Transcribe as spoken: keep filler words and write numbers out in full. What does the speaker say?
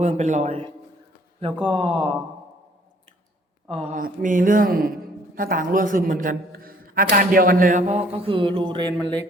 เบื้องเป็นรอย แล้วก็ เอ่อมีเรื่องหน้าต่างรั่วซึมเหมือนกัน อาการเดียวกันเลยครับเพราะก็คือรูเรนมันเล็ก